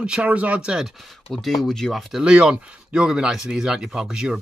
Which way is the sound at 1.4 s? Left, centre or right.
Centre.